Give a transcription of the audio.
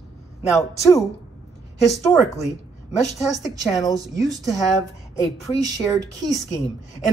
Now, two, historically, Meshtastic channels used to have a pre-shared key scheme.